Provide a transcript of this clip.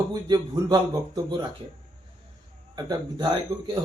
যে ভুলভাল বক্তব্য রাখে, একটা বিধায়ককে।